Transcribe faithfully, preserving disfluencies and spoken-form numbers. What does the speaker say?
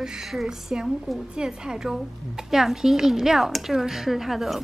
是咸谷芥菜粥，两瓶饮料，这个是它的。